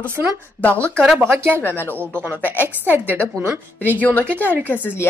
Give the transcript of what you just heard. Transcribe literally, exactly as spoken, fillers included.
Ordusunun Dağlıq Qarabağa gəlməməli olduğunu və əks təqdirdə bunun regiondakı təhlükəsizliyə